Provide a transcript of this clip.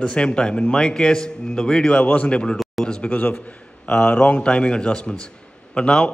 The same time. In my case, in the video, I wasn't able to do this because of wrong timing adjustments. But now